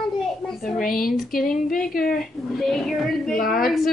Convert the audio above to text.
The rain's getting bigger. Bigger and bigger. Lots of